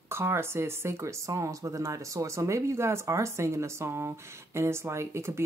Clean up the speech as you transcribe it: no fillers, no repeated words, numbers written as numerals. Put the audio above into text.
Card says sacred songs with the Knight of Swords. So maybe you guys are singing a song and it's like it could be